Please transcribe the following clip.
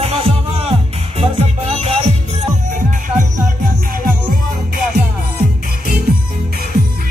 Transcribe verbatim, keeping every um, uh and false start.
Sama-sama persembahan dari dengan tari-tariannya yang luar biasa.